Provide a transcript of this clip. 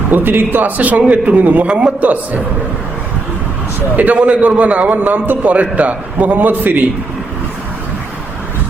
অতিরিক্ত আছে সঙ্গে একটু, কিন্তু মুহাম্মদ তো আছে। এটা মনে করবো না আমার নাম তো পরেরটা মোহাম্মদ ফিরি।